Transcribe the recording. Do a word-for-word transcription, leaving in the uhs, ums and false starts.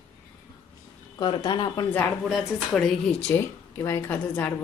करताना आपण जाडबुडाचंच कढई घ्यायचे किंवा एखादं जाड.